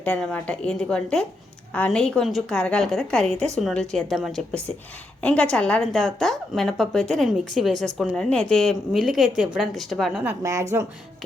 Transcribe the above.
అనమాట. ఎందుకంటే ఆ నెయ్యి కొంచెం కరగాలి కదా, కరిగితే సున్నుండలు చేద్దామని చెప్పేసి. ఇంకా చల్లారిన తర్వాత మినపప్పు అయితే నేను మిక్సీ వేసేసుకున్నాను. నేనైతే మిల్లుకి అయితే ఇవ్వడానికి ఇష్టపడను. నాకు మ్యాక్సిమం.